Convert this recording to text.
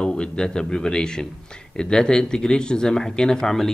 ال data preparation. ال data integration زي ما حكينا في عملية.